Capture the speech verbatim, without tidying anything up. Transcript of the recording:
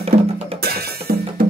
(no speech)